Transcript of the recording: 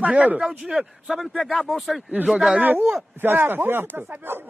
Dinheiro? Me dar o dinheiro. Só pra me pegar a bolsa aí e jogar ali? Na rua. Você acha que tá certo?